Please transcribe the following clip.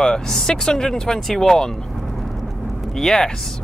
621. Yes.